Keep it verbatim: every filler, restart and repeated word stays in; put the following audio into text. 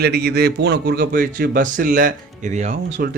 அடிக்குது, பூனை குறுக்க போயிடுச்சு, பஸ் இல்லை, எதையாவது சொல்லிட்டு.